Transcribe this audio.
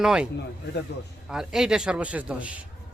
9। 9, এটা 10। আর এইটা সর্বশেষ 10।